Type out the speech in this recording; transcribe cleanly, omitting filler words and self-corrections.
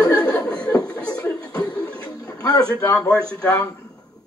Now sit down, boys, sit down.